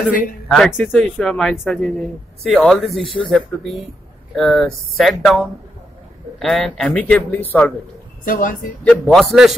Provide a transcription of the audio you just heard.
टॅक्सीचो issue मायल्साचे. See, all these issues have to be sat down and amicably solve it. Sir, once जे बसले.